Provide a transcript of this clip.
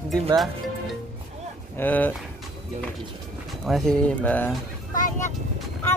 Ini Mbah. Masih Mbah. Banyak.